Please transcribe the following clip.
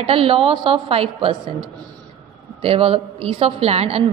At a loss of 5%. There was a piece of land and